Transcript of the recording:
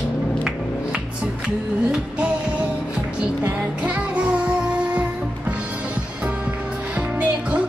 作ってきたから。猫。